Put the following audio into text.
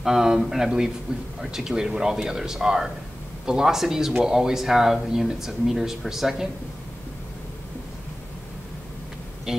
And I believe we've articulated what all the others are. Velocities will always have the units of meters per second.